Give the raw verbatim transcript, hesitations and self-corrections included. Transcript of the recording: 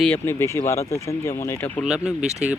আপনি বেশি বাড়াতে চান, যেমন এটা পড়লে আপনি বিশ থেকে।